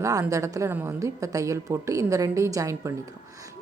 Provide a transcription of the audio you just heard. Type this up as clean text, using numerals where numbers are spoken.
அந்த இடத்துல நம்ம வந்து இப்போ தையல் போட்டு இந்த ரெண்டையும் ஜாயின் பண்ணிக்கிறோம்.